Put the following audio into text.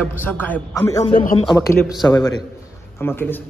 सब गायब। हम अकेले सर्वाइवर है, हम अकेले।